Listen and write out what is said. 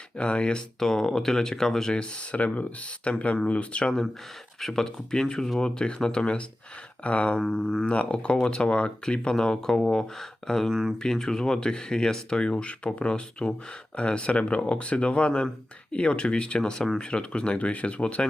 Jest to o tyle ciekawe, że jest z stemplem lustrzanym w przypadku 5 zł, natomiast naokoło, cała klipa naokoło 5 zł jest to już po prostu srebro oksydowane i oczywiście na samym środku znajduje się złocenie.